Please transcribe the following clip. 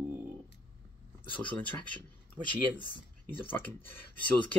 social interaction, which he is. He's a fucking...